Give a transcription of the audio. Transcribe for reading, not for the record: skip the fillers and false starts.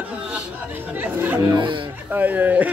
No. Ay, ay.